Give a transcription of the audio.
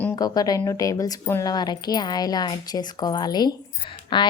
ఇంకొక 2 టేబుల్ స్పూన్ల వరకు ఆయిల్ యాడ్ చేసుకోవాలి.